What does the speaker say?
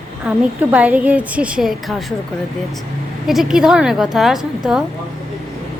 আমি একটু বাইরে গিয়েছি, সে খাওয়া শুরু করে দিয়েছে। এটা কি ধরনের কথা শান্ত?